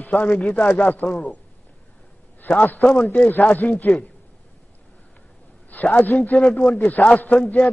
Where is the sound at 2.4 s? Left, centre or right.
Left.